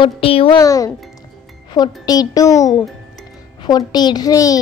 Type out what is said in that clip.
41, 42, 43.